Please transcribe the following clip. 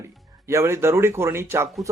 यावेळी दरोडेखोरांनी चाकूचा.